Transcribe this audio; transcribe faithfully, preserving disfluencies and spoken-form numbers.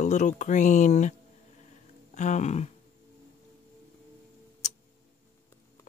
A little green, um,